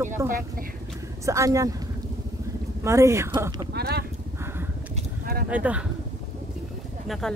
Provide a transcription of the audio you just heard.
Saan yan? Maria. Mara. Ito.